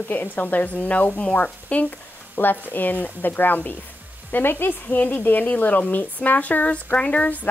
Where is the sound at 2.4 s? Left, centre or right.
Left.